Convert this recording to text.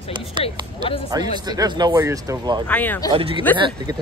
So you straight. Why does it smell like Are you there's no way you're still vlogging. I am. Oh, did you get the hat? Did you get the